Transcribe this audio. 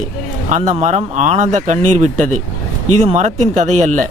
அந்த மரம் ஆனந்த கண்ணீர் விட்டது. இது மரத்தின் கதை அல்ல.